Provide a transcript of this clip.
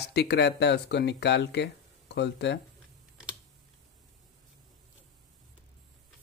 Plastic रहता है उसको निकाल के खोलते हैं।